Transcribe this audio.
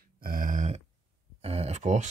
Of course.